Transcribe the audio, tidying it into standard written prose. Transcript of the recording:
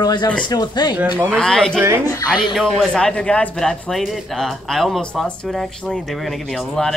Realize that was still a thing. Yeah, Moments is a thing? I didn't know it was either, guys, but I played it. I almost lost to it, actually. They were going to give me a lot